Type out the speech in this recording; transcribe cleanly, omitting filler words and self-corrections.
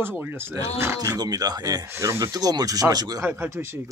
올렸어요. 네, 드린 겁니다. 예. 여러분들 뜨거운 물 조심하시고요. 갈토 씨.